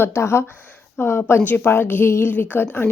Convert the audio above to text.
स्वतः पंचेपाळ घेईल विकत आणि.